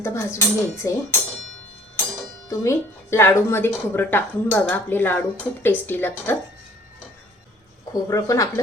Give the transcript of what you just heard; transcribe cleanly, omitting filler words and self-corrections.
आता भाजून घ्यायचं आहे. तुम्ही लाडूमध्ये खोबरं टाकून बघा, आपले लाडू खूप टेस्टी लागतात. खोबरं पण आपलं.